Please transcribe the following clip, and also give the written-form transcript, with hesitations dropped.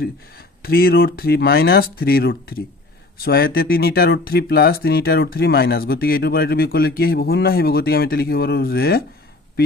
3 root 3 minus 3 root 3। চোৱা, ইয়াতে তিনিটা root three plus, তিনিটা root three minus. গতিকে এইটোৰ পৰা এইটো বিয়োগ কৰিলে কি আহিব? শূন্য আহিব। গতিকে আমি এতিয়া লিখিব পাৰোঁ যে।